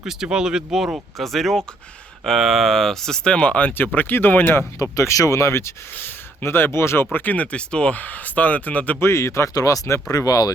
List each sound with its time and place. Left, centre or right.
0.0 s speech: centre; by 4.6 s left
4.8 s speech: left
9.0 s speech: left